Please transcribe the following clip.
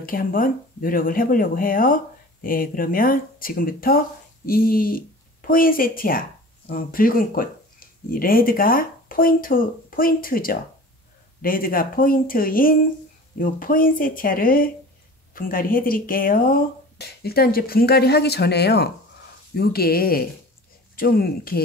이렇게 한번 노력을 해보려고 해요. 네, 그러면 지금부터 이 포인세티아 붉은 꽃, 이 레드가 포인트죠. 레드가 포인트인 요 포인세티아를 분갈이 해드릴게요. 일단 이제 분갈이 하기 전에요. 요게 좀 이렇게